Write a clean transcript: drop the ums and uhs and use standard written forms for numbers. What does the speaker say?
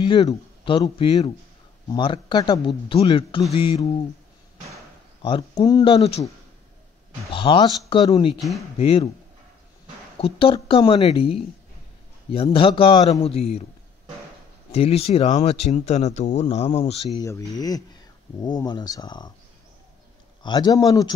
తుల్యడు తరు పేరు మర్కట బుద్ధులెట్లు తీరు. అర్కుండనుచు భాస్కరునికి పేరు కుతర్కమనెడి ఎంధకారము తీరు. తెలిసి రామచింతనతో నామము సేయవే ఓ మనసా. అజమనుచు.